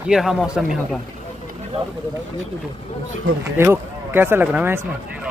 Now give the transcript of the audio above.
ये रहा मौसम यहाँ का, देखो कैसा लग रहा है मैं इसमें।